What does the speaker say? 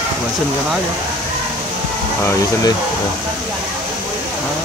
Vệ sinh cho nó chứ. Ờ, vệ sinh đi.